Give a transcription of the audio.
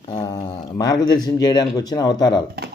మార్గదర్శనం చేయడానికి వచ్చిన అవతారాలు.